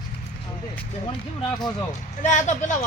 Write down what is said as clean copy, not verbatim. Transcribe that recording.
પાણી કેમ રાખો છો? એટલે આ તો પેલા.